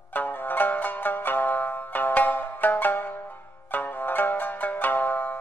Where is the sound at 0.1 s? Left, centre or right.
Left.